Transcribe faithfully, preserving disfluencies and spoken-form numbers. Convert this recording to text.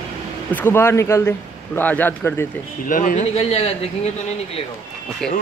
उसको बाहर निकाल दे, थोड़ा आज़ाद कर देते हैं। हिला नहीं निकल जाएगा, देखेंगे तो नहीं निकलेगा वो। ओके।